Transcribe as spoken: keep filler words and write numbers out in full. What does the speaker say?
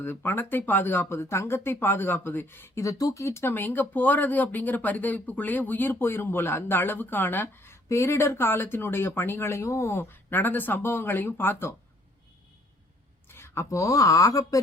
பணத்தை பாதுகாப்பது, தங்கத்தை பாதுகாப்பது, இதை தூக்கிட்டு நம்ம எங்க போறது அப்படிங்கிற பரிதவிப்புக்குள்ளேயே உயிர் போயிரும் போல. அந்த அளவுக்கான பேரிடர் காலத்தினுடைய பணிகளையும் நடந்த சம்பவங்களையும் பார்த்தோம். அப்போ ஆகப்பெரிய.